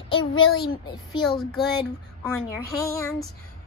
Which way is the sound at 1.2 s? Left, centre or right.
Centre.